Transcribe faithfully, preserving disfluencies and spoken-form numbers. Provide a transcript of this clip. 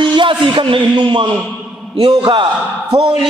Hadiyyaa sii kanna innummaanu yookaa foolii.